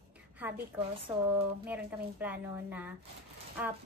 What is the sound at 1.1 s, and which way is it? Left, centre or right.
A woman's voice, centre.